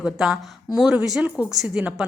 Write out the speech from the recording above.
ಗೊತ್ತಾ? 3 ವಿಷಲ್ ಕೂಗ್ಸಿದ್ದೀನಪ್ಪ.